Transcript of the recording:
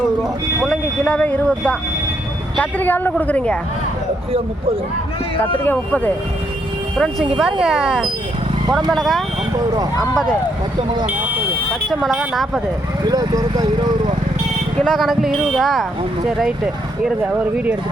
முள்ளங்கி கிலோவே 20 தான். கத்திரிக்காய்னு கொடுக்குறீங்க? கத்திரிக்காய் 30. கத்திரிக்காய் 30. ஃப்ரெண்ட்ஸ், இங்கே பாருங்க. குடமிளகா 50 ரூபா. 50. பச்சை மிளகா 40. பச்சை மிளகா 40. கிலோ சொரக்காய் 20 ரூபா. கிலோ கணக்கில் 20ஆ? சரி, ரைட்டு. இருங்க, ஒரு வீடியோ எடுத்து.